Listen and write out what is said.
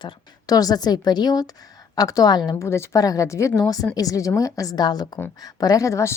Тож за цей період актуальним буде перегляд відносин із людьми здалеку, перегляд ваших.